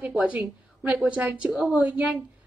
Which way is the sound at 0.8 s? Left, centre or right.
Right.